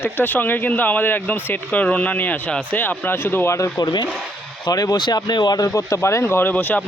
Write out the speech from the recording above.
প্রত্যেকটার সঙ্গে কিন্তু আমাদের একদম সেট করে রন্না নিয়ে আসা আছে। আপনারা শুধু অর্ডার করবেন, ঘরে বসে আপনি অর্ডার করতে পারেন, ঘরে বসে।